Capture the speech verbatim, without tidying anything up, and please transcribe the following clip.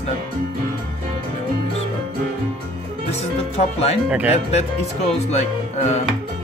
Not really obvious, but this is the top line. Okay. That, that it goes like uh,